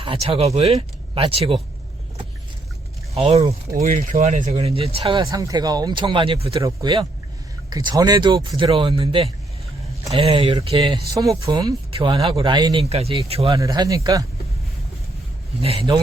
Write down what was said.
다 작업을 마치고, 어우, 오일 교환해서 그런지 차가 상태가 엄청 많이 부드럽고요. 그 전에도 부드러웠는데, 이렇게 소모품 교환하고 라이닝까지 교환을 하니까 네, 너무.